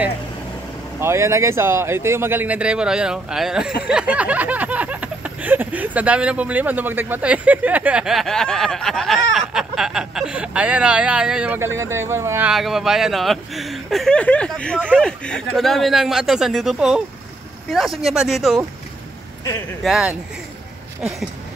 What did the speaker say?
Oh, yan na guys, oh. Ito yung magaling na driver, oh, yan oh. Ayan. Sa dami ng problema, dumagdag pa to eh. Ayan oh, ayan, ayan yung magaling na driver, mga kababayan, oh. Sa dami ng maataw, dito po, oh. Pinasok niya pa dito, oh. Yan.